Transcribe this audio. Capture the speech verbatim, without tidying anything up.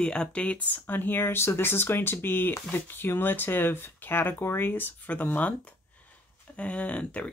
The updates on here. So this is going to be the cumulative categories for the month. And there we